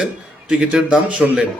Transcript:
টিকিটের দাম শুনলেন।